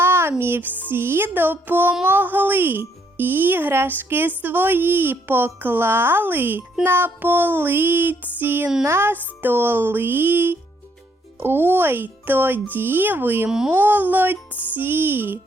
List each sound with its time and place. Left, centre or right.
0.0 s music: right
2.0 s speech: right